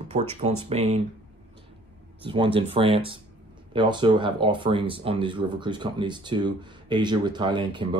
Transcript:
Portugal and Spain. There's ones in France. They also have offerings on these river cruise companies to Asia with Thailand, Cambodia.